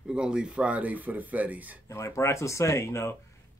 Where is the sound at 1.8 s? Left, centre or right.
Left.